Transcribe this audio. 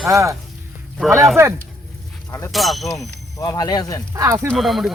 হ্যাঁ, ভালো আছেন? ভালো তো আসুন, তোমার ভালো আছেন? আছি মোটামুটি।